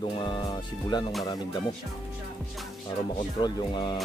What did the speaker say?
Sibulan ng maraming damo para makontrol yung